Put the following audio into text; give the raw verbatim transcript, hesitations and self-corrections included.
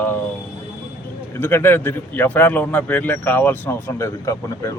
ఎందుకంటే ఎఫ్ఐఆర్లో ఉన్న పేర్లే కావాల్సిన అవసరం లేదు, ఇంకా కొన్ని పేర్లు.